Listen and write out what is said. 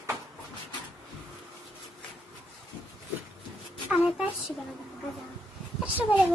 Але перше я вам показала. Перше.